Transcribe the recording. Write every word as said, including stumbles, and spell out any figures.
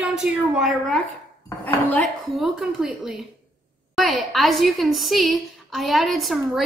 Onto your wire rack and let cool completely. As you can see, I added some